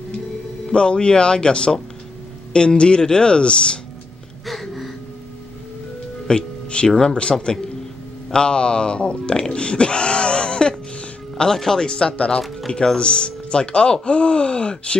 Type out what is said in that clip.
Well, yeah, I guess so. Indeed it is. Wait, she remembers something. Oh, dang it. I like how they set that up because it's like, oh, she